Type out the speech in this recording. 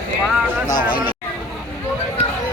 না, হয় না।